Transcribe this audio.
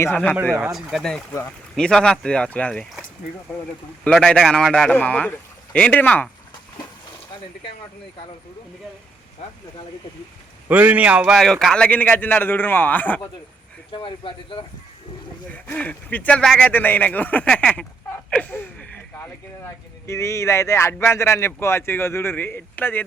నీ శ్వాస వస్తుంది కావచ్చు. నీ శ్వాస వస్తుంది కావచ్చు. అది లోటు అయితే కనబడ్డాడు మామ. ఏంటి మామ? ఊరి నీ అవ్వ, ఇగో కాళ్ళ కిందకి వచ్చిందాడు చూడు మామ. పిచ్చలు ప్యాక్ అవుతున్నాయి నాకు. ఇదైతే అడ్వెంచర్ అని చెప్పుకోవచ్చు. ఇగో చూడుర్రి ఎట్లా.